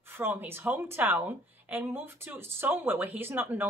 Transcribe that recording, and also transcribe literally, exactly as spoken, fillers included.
from his hometown and move to somewhere where he's not known.